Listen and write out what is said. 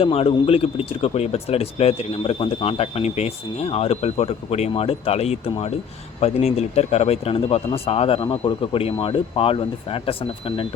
இந்த மாடு உங்களுக்கு பிடிச்சிருக்கக்கூடிய பட்சத்தில் டிஸ்பிளே தெரிய நம்பருக்கு வந்து கான்டாக்ட் பண்ணி பேசுங்க. 6 பல் போட்டிருக்கக்கூடிய மாடு, தலையீத்து மாடு, 15 லிட்டர் கறவை திறன் வந்து பார்த்தோம்னா சாதாரணமாக கொடுக்கக்கூடிய மாடு. பால் வந்து ஃபேட்டஸ் அண்ட் கண்டென்ட்.